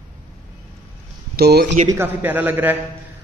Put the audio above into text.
तो ये भी काफ़ी प्यारा लग रहा है।